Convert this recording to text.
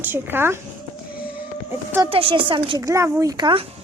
Samczyka. To też jest samczyk dla wujka.